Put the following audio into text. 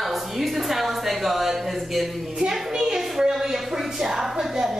Else. Use the talents that God has given you. Tiffany is really a preacher. I put that.